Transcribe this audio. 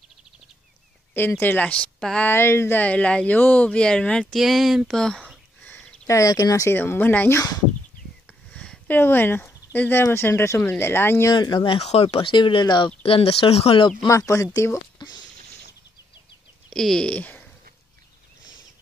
Entre la espalda, la lluvia, el mal tiempo. La verdad que no ha sido un buen año. Pero bueno, estamos en resumen del año, lo mejor posible, dando solo con lo más positivo. Y